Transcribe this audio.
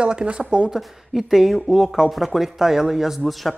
Ela aqui nessa ponta e tenho o local para conectar ela e as duas